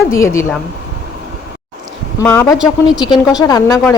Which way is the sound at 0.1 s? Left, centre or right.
Centre.